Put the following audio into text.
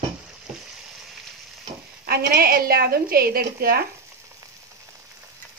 അങ്ങനെ എല്ലാതും ചെയ്തെടുക്കുക.